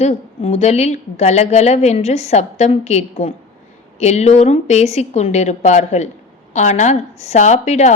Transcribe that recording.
முதலில் கலகலவென்று சப்தம் கேட்கும். எல்லோரும் பேசிக் கொண்டிருப்பார்கள். ஆனால் சாப்பிட.